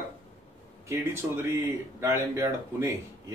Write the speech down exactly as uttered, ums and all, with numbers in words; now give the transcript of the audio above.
के D Chaudhari, डाळिंब yard, Pune.